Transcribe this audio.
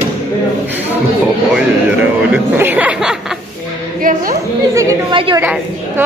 No voy a llorar, boludo. ¿Qué pasó? Dice que no va a llorar.